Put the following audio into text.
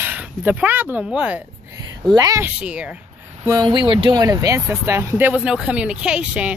The problem was last year when we were doing events and stuff, there was no communication.